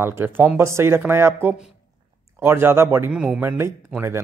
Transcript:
के। फॉर्म बस सही रखना है आपको और ज़्यादा बॉडी में मूवमेंट नहीं होने देना।